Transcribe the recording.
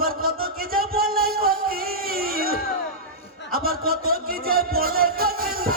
আবার কত কি যে বলে কোকিল, আবার কত কি যে বলে কোকিল।